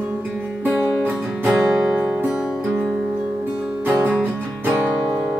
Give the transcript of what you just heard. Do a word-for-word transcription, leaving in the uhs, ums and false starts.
(no speech)